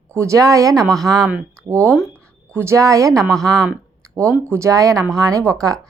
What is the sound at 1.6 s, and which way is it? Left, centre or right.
Speech, right.